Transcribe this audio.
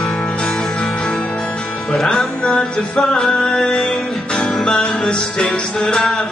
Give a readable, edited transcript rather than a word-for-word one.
But I'm not defined by mistakes that I've